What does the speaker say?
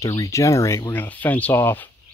To regenerate, we're going to fence off.